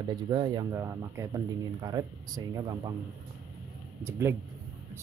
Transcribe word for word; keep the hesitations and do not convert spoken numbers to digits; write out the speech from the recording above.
Ada juga yang nggak pakai pendingin karet sehingga gampang jeglek.